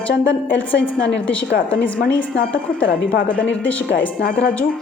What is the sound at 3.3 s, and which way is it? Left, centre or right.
Speech, left.